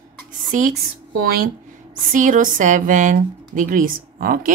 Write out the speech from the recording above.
6.07 degrees. Okay.